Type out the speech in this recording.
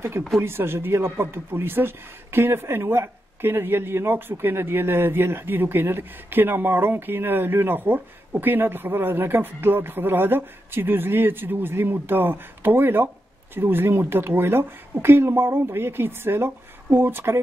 ال polissage ديال la pâte de polissage كاينه في أنواع، كاينه ديال l'inox وكاينه ديال الحديد وكاينه marron، كاينه لون آخر، وكاين هذا الخضر هذا. أنا كنفضل هذا الخضر هذا، تيدوز لي مده طويلة، تيدوز لي مده طويلة. وكاين ال marron دغيا كيتسالى وتقريبا.